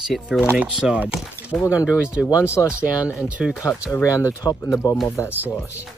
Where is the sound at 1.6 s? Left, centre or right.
Left.